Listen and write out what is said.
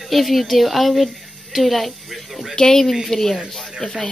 If you do, I would do like gaming videos if I